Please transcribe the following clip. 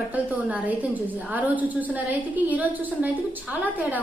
బట్టలతో ఉన్న రైతుని చూసి, ఆ రోజు చూసిన రైతుకి ఈ రోజు చూసిన రైతుకి చాలా తేడా.